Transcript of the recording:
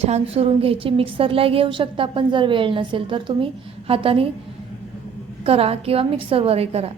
छान चुरून घ्यायची. मिक्सरला घेऊ शकता, पण जर वेळ नसेल तर तुम्ही हाताने करा किंवा मिक्सरवरही करा.